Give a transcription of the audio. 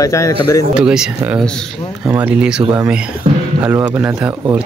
तो गाइस हमारे लिए सुबह में हलवा बना था और।